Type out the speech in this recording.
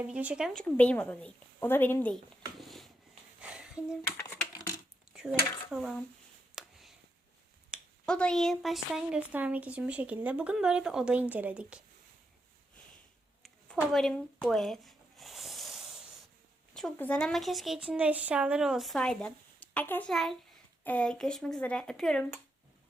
Video çekerim çünkü benim oda değil. O da benim değil. Hani küvet falan. Odayı baştan göstermek için bu şekilde. Bugün böyle bir oda inceledik. Favorim bu ev. Çok güzel ama keşke içinde eşyaları olsaydı. Arkadaşlar, görüşmek üzere. Öpüyorum.